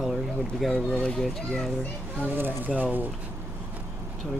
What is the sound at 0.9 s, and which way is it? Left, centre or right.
Speech, centre.